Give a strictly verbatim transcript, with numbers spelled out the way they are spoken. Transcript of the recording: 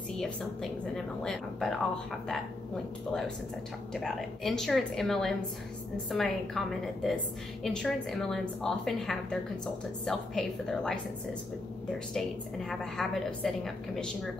See if something's an M L M, but I'll have that linked below since I talked about it. Insurance M L Ms, and somebody commented this, insurance M L Ms often have their consultants self-pay for their licenses with their states and have a habit of setting up commission requirements.